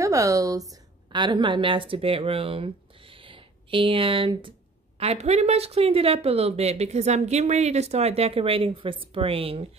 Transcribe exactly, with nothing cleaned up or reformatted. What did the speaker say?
Pillows out of my master bedroom, and I pretty much cleaned it up a little bit because I'm getting ready to start decorating for spring.